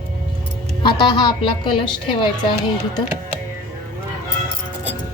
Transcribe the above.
आता हा आपला कलश ठेवायचा आहे इथं.